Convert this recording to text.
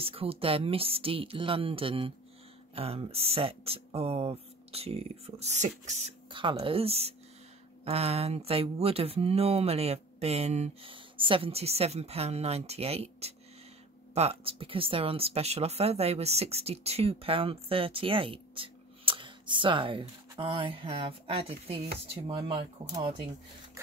It's called their Misty London set of 2, 4, 6 colours, and they would have normally have been £77.98, but because they're on special offer, they were £62.38. So I have added these to my Michael Harding.